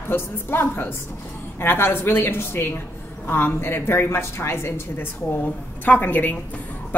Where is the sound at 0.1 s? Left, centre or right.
Left.